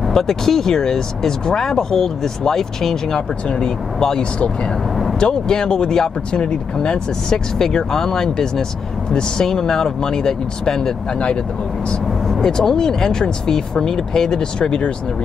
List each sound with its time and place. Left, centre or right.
0.1 s speech: centre
3.4 s speech: left
5.2 s speech: left
7.5 s speech: centre
12.4 s speech: left
14.4 s speech: left